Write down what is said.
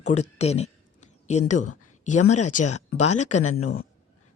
ಕೊಡುತ್ತೇನೆ ಎಂದು ಯಮರಾಜ ಬಾಲಕನನ್ನು.